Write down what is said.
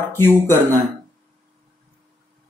Q करना है।